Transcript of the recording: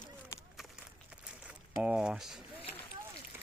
Ось.